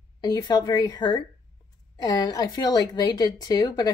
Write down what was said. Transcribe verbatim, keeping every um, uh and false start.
And you felt very hurt. And I feel like they did too, but I